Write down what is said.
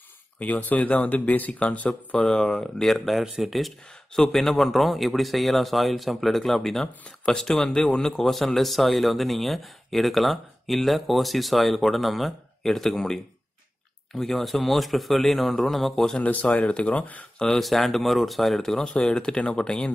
ஓகேவா? ஸோ இதுதான் வந்து basic concept for direct shear test. So இப்போ என்ன பண்ணுறோம், எப்படி செய்யலாம், சாயில் சாம்பிள் எடுக்கலாம் அப்படின்னா, ஃபஸ்ட்டு வந்து ஒன்று கோசன் லெஸ் சாயில் வந்து நீங்கள் எடுக்கலாம், இல்லை கோசிவ் சாயில் கூட நம்ம எடுத்துக்க முடியும். ஓகேவா? ஸோ மோஸ்ட் ப்ரிஃபர்லி என்ன பண்ணுறோம், நம்ம கோசன் லெஸ் சாயில் எடுத்துக்கிறோம். அதாவது சாண்டு மாதிரி ஒரு சாயில் எடுத்துக்கிறோம். ஸோ எடுத்துகிட்டு என்ன பண்ணுறீங்க?